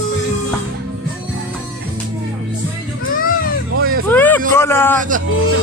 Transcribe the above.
Oye, ¡Cola!